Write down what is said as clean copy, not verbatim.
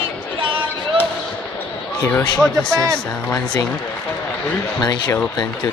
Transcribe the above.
Hiroshi versus Wan Xing, Malaysia Open.